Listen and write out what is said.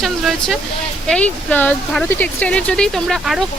রয়েছে। এই ভারতী টেক্সটাইলের যদি তোমরা আরও